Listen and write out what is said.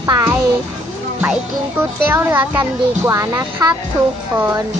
ไปกินก๋วยเตี๋ยวเรือกันดีกว่านะครับทุกคน